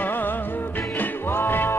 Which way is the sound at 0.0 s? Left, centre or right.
Left.